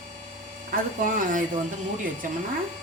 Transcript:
அதுக்கும் இது வந்து மூடி வச்சோம்னா.